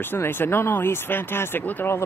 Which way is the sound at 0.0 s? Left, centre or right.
Left.